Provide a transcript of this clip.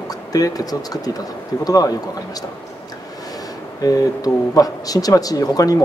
送って鉄を作っていたということがよく分かりました。新地町、他にも。